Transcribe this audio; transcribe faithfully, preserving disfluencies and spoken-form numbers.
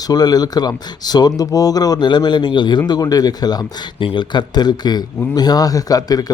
சூழல் இருக்கலாம். சோர்ந்து போகிற ஒரு நிலைமையில நீங்கள் இருந்து கொண்டே இருக்கலாம். நீங்கள் கர்த்தருக்கு உண்மையாக காத்திருக்கிற.